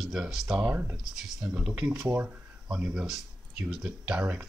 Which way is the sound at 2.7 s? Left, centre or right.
Centre.